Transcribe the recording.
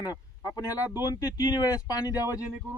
आपण ह्याला 2 ते 3 वेळेस पाणी द्यावं, जेणेकरून.